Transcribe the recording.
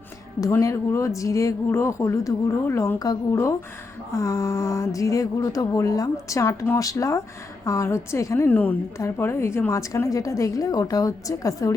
ধনের গুঁড়ো, জিরে গুঁড়ো, হলুদ গুঁড়ো, লঙ্কা গুঁড়ো, জিরে গুঁড়ো তো বললাম, চাট মশলা, আর হচ্ছে এখানে নুন। তারপরে এই যে মাঝখানে যেটা দেখলে ওটা হচ্ছে কাসৌরি।